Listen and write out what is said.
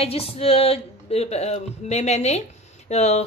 जिस में मैंने।